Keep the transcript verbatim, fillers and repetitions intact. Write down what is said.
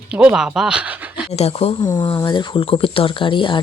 ও বাবা। দেখো, আমাদের ফুলকপির তরকারি আর।